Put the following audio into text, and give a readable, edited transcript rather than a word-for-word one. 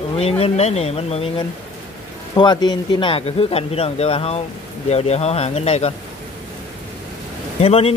ບໍ່ມີເງິນໄດ໋ນີ້ ມັນບໍ່ມີເງິນ ເພາະວ່າຕີນໜ້າກໍຄືກັນພີ່ນ້ອງ ແຕ່ວ່າເຮົາ ດຽວເຮົາຫາເງິນໄດ້ກ່ອນ. ເຫັນບໍ່ນີ້?